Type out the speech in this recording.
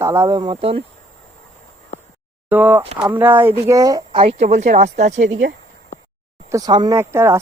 তালাবের মতন। তো আমরা এদিকে আরেকটা বলছে রাস্তা আছে এদিকে, তো সামনে একটা রাস্তা।